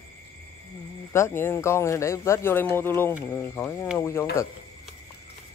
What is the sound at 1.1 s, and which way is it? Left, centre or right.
Speech, centre.